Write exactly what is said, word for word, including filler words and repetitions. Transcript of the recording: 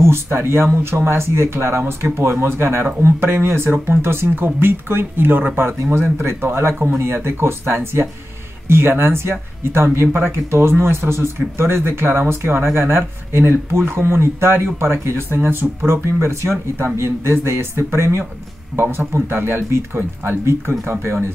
Gustaría mucho más y declaramos que podemos ganar un premio de cero punto cinco Bitcoin y lo repartimos entre toda la comunidad de Constancia y Ganancia. Y también para que todos nuestros suscriptores declaramos que van a ganar en el pool comunitario para que ellos tengan su propia inversión. Y también desde este premio vamos a apuntarle al Bitcoin, al Bitcoin, campeones.